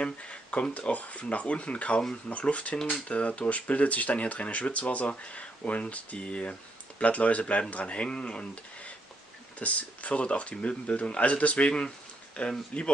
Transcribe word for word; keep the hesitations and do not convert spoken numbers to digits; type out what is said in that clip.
Kommt auch nach unten kaum noch Luft hin, dadurch bildet sich dann hier drin Schwitzwasser und die Blattläuse bleiben dran hängen und das fördert auch die Milbenbildung. Also deswegen ähm, lieber